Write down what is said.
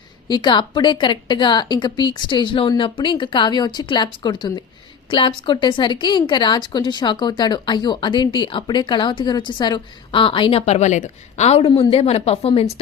ఇక అప్పుడే కరెక్ట్గా ఇంకా పీక్ స్టేజ్లో ఉన్నప్పుడు ఇంకా కావ్య వచ్చి క్లాప్స్ కొడుతుంది. క్లాప్స్ కొట్టేసరికి ఇంకా రాజ్ కొంచెం షాక్ అవుతాడు. అయ్యో అదేంటి అప్పుడే కళావతి గారు వచ్చేసారు, అయినా పర్వాలేదు, ఆవిడ ముందే మన పర్ఫార్మెన్స్.